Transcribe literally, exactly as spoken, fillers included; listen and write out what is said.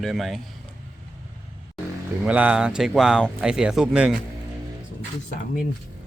ด้วยไหม ถึงเวลาเช็ควาล์วไอเสียสูบหนึ่ง ศูนย์จุดสามมิล